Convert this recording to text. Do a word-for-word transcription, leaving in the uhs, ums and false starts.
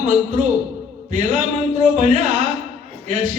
મંત્રો, પેલા મંત્રો ભણ્યા એસી.